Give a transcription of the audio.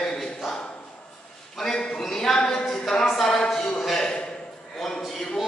विविधता माने दुनिया में जितना सारा जीव है उन जीवों।